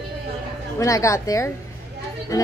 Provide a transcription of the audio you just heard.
When I got there. And